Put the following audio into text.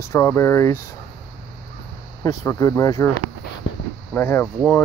Strawberries, just for good measure. And I have one.